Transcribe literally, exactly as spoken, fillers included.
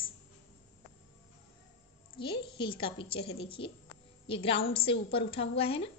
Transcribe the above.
ये हिल का पिक्चर है, देखिए ये ग्राउंड से ऊपर उठा हुआ है ना।